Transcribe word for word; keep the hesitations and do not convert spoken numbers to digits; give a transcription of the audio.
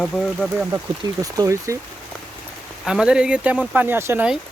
ভাবে আমরা ক্ষতিগ্রস্ত হয়েছি। আমাদের এদিকে তেমন পানি আসে নাই।